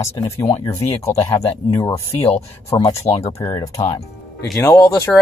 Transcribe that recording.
And if you want your vehicle to have that newer feel for a much longer period of time. Did you know all this already?